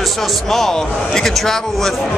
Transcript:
They're so small, you can travel with